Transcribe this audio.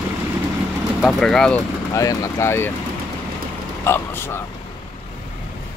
Está fregado ahí en la calle. Vamos a...